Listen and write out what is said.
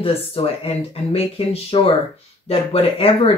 This to an end and making sure that whatever